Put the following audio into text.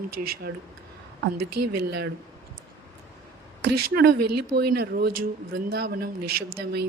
చేశాడు. అందుకే వెళ్ళాడు. కృష్ణుడు వెళ్ళిపోయిన రోజు బృందావనం నిశ్శబ్దమైంది.